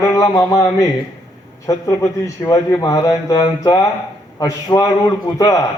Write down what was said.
मामा आम्ही छत्रपती शिवाजी महाराजांचा अश्वारूढ पुतळा.